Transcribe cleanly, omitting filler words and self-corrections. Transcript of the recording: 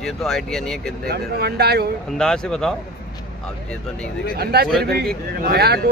ये तो आइडिया नहीं है कितने अंदाज से बताओ। अब ये तो नहीं देखे। अंदाज फिर भी।